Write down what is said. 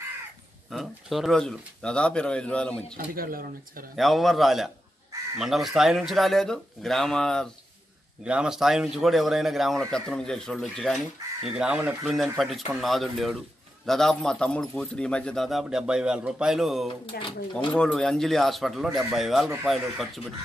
రోజులు దాదాపు 25 రోజుల నుంచి ఎవరు రాలే. మండల స్థాయి నుంచి రాలేదు, గ్రామ స్థాయి నుంచి కూడా ఎవరైనా గ్రామంలో పెత్తనం చేసే వాళ్ళు వచ్చి కానీ ఈ గ్రామంలో ఎట్లుందని పట్టించుకున్న నాదుడు లేడు. దాదాపు మా తమ్ముడు కూతురు ఈ మధ్య దాదాపు 70,000 రూపాయలు ఒంగోలు అంజలి హాస్పిటల్లో 70,000 రూపాయలు ఖర్చు పెట్టి.